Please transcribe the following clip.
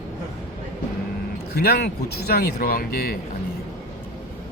그냥 고추장이 들어간 게 아니에요.